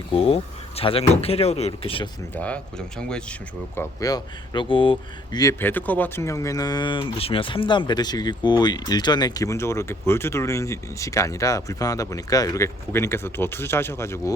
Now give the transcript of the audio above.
그리고 자전거 캐리어도 이렇게 주셨습니다. 그 점 참고해 주시면 좋을 것 같고요. 그리고 위에 베드 커버 같은 경우에는 보시면 3단 베드식이고 일전에 기본적으로 이렇게 볼트 돌리는 식이 아니라 불편하다 보니까 이렇게 고객님께서 더 투자하셔가지고.